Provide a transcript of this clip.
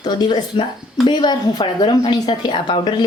તો દિવસમાં બે વાર હુંફાળા ગરમ પાણી સાથે આ પાવડર.